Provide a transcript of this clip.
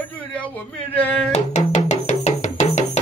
Ojú rẹ̀ wò mí rẹ̀.